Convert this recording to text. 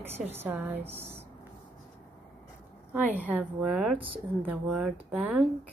Exercise. I have words in the word bank.